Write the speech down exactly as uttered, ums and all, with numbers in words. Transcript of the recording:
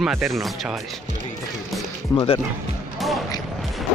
Materno, chavales. Materno.